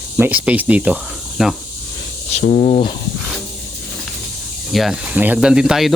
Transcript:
May space dito, no? So yan, may hagdan din tayo.